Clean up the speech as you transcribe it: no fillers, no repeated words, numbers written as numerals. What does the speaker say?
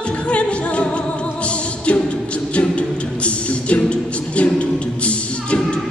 Criminal.